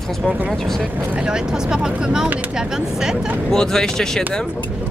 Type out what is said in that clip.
Transports en commun, tu sais? Alors les transports en commun, on était à 27. Było 27.